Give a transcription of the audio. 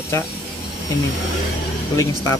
Ini link.